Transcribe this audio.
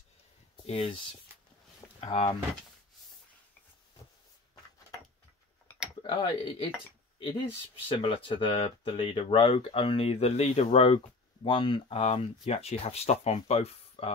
Is it is similar to the Leader Rogue, only the Leader Rogue one, you actually have stuff on both.